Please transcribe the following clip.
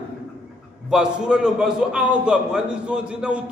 Vasura lombazo adhamu anizo zina.